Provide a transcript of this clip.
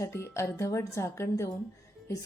अर्धवट झाकण देऊन हे.